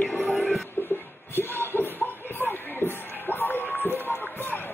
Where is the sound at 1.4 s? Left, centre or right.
Left.